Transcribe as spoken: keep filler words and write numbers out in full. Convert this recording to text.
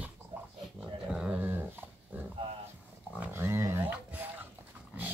Stuff. So shout out to those. Um, but I blame.